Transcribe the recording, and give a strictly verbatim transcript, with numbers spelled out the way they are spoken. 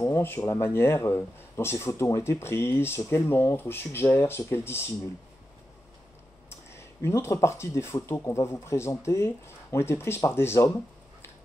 Sur la manière dont ces photos ont été prises, ce qu'elles montrent ou suggèrent, ce qu'elles dissimulent. Une autre partie des photos qu'on va vous présenter ont été prises par des hommes.